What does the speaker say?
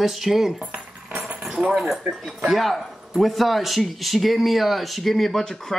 This chain. 250,000. Yeah, with she gave me a bunch of credit.